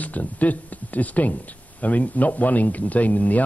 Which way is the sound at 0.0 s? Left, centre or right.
Left.